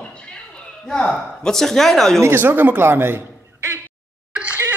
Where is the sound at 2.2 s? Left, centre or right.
Right.